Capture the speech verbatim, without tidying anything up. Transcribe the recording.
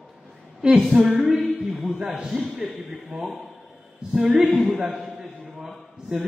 Et celui qui vous a giflé publiquement, celui qui vous a giflé publiquement, c'est lui.